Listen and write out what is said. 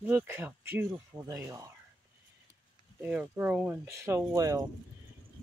Look how beautiful they are. They are growing so well.